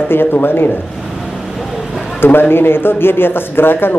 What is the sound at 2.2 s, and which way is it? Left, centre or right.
Speech, left.